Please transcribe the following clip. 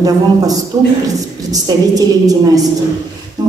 Родовом посту представителей династии. Ну,